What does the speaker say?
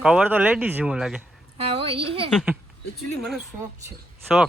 Cover તો ladies જેવું લાગે. હા હો, ઈ હે. એકચ્યુઅલી મને શોખ છે. શોખ.